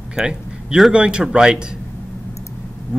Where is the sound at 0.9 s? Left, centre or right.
Centre.